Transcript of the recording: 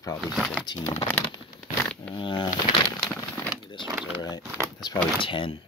Probably 15. This one's all right. That's probably 10.